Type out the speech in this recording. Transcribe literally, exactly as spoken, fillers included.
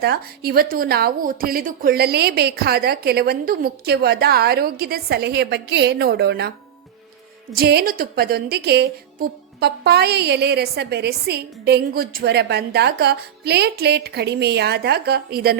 ಇವತ್ತು ನಾವು ತಿಳಿದುಕೊಳ್ಳಲೇಬೇಕಾದ ಕೆಲವೊಂದು ಮುಖ್ಯವಾದ ಆರೋಗ್ಯದ ಸಲಹೆ ಬಗ್ಗೆ ನೋಡೋಣ. ಜೇನುತುಪ್ಪದೊಂದಿಗೆ ಪು ಪಪ್ಪಾಯ ಎಲೆ ರಸ ಬೆರೆಸಿ ಡೆಂಗು ಜ್ವರ ಬಂದಾಗ, ಪ್ಲೇಟ್ಲೆಟ್ ಕಡಿಮೆಯಾದಾಗ ಇದನ್ನು.